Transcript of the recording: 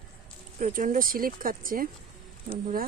প্রচণ্ড স্লিপ খাচ্ছে বন্ধুরা।